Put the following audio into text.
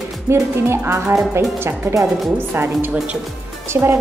మీరు తినే ఆహారంపై చక్కటి అదుపు సాధించవచ్చు. చివరగా.